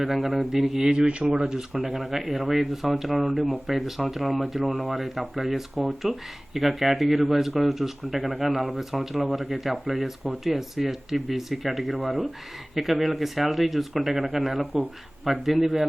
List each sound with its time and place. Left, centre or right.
0.0 s speech: centre
0.9 s speech: right
1.5 s speech: centre
1.8 s speech: centre